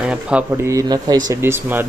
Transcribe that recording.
અહીંયા ફાફડી નખાય છે ડીશમાં.